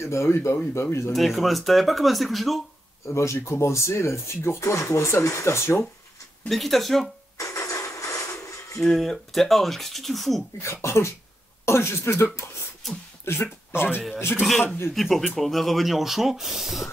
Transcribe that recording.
Bah oui, bah oui, bah oui, les amis. T'avais pas commencé avec le judo? Bah, j'ai commencé, bah, figure-toi, j'ai commencé à l'équitation. L'équitation? Et putain, Ange, qu'est-ce que tu fous? Ange, Ange, espèce de... Je vais te Excusez, Pipo, Pipo, on va revenir au show.